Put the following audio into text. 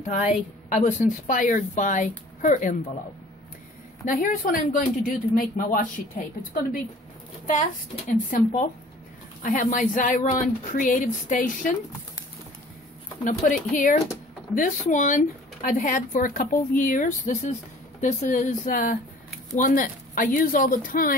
I was inspired by her envelope. Now here's what I'm going to do to make my washi tape. It's going to be fast and simple. I have my Xyron Creative Station. I'm going to put it here. This one I've had for a couple of years. This is one that I use all the time.